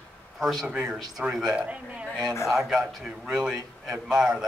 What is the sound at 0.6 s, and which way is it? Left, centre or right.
Speech, centre.